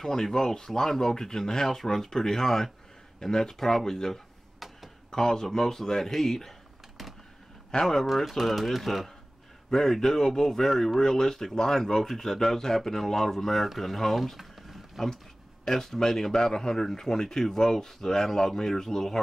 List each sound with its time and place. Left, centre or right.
0.0 s a man's voice: centre
5.1 s a man's voice: centre
7.8 s a man's voice: centre
8.3 s a man's voice: centre
14.3 s a sound: centre
15.6 s a man's voice: centre